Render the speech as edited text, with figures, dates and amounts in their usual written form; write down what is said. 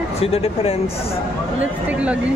See the difference. Lipstick ଲଗେଇ।